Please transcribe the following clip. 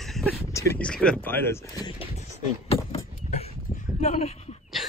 Dude, he's gonna bite us. This thing. No, no.